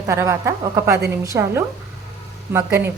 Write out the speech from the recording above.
తర్వాత ఒక 10 నిమిషాలు మగ్గనివ్వాలి.